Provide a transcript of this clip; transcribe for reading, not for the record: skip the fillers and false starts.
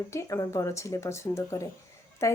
রুটি আমার বড় ছেলে পছন্দ করে, তাই।